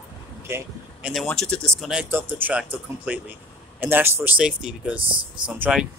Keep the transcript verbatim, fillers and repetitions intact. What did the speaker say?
Okay, and they want you to disconnect off the tractor completely. And that's for safety because some dry.